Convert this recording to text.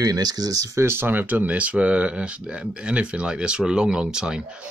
Doing this because it's the first time I've done this for anything like this for a long, long time.